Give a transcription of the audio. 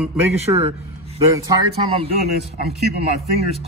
Making sure the entire time I'm doing this, I'm keeping my fingers